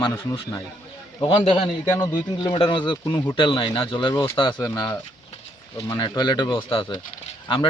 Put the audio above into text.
মানুষ নাই। তখন দেখেন এখানে 2-3 কিলোমিটার মধ্যে কোনো হোটেল নাই, না জলের ব্যবস্থা আছে, না মানে টয়লেটের ব্যবস্থা আছে। আমরা।